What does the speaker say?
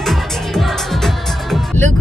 Look.